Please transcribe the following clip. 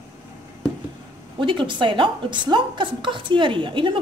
وديك البصله كتبقى اختيارية، الا ما.